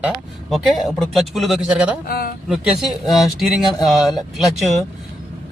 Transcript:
Okay, ఇప్పుడు clutch full దొక్కేశారు కదా, నొక్కేసి steering clutch.